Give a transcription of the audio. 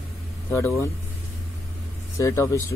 Third one, set of.